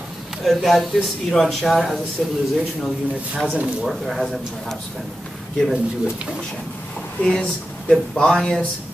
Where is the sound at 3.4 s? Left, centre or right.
Centre.